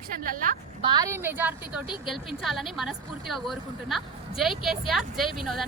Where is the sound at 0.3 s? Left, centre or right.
Right.